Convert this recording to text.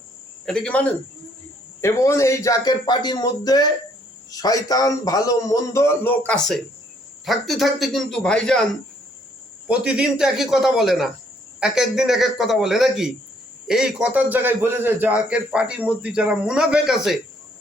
এটা কি মানেন? এবং এই জাকের পার্টির মধ্যে শয়তান, ভালো মন্দ লোক আছে। থাকতে থাকতে কিন্তু ভাইজান প্রতিদিন তো একই কথা বলে না, এক একদিন এক এক কথা বলে নাকি? এই কথার জায়গায় বলেছে জাকের পার্টির মধ্যে যারা মুনাফেক আছে।